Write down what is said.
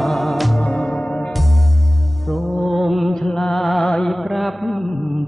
សូមឆ្លើយប្រាប់។